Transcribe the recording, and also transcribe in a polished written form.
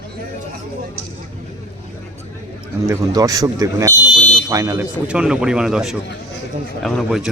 দেখুন দর্শক দেখুন, এখনও পর্যন্ত ফাইনালে প্রচণ্ড পরিমাণে দর্শক এখনও পর্যন্ত।